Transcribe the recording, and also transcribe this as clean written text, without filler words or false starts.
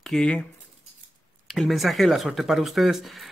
Que el mensaje de la suerte para ustedes.